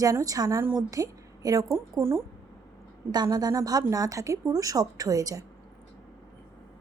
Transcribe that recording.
যেন ছানার মধ্যে এরকম কোনো দানা দানা ভাব না থাকে, পুরো সফট হয়ে যায়।